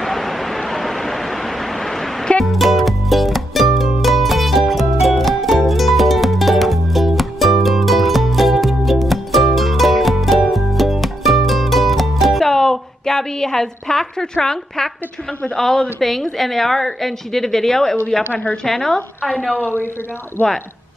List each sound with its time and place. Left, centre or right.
0.0 s vehicle: centre
2.4 s music: centre
12.4 s a sound: centre
15.5 s a woman's voice: centre
18.3 s a woman's voice: left
18.7 s a woman's voice: centre